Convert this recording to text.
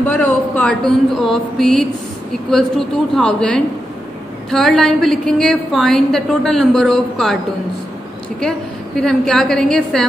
Number of cartons of peach equals to 2000। Third line पे लिखेंगे find the total number of cartons, ठीक है। फिर हम क्या करेंगे,